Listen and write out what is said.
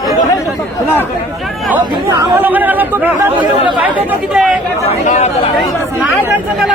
अहो, तुमच्या आम्हाला लोकांना तो बिनधास्त पाहिजे तो तिथे. नाही जायचं त्याला.